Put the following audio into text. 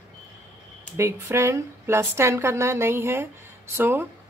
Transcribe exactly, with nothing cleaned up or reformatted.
Big friend plus ten करना है, नहीं है, सो।